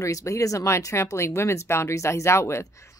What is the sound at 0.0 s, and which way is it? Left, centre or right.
Speech, left.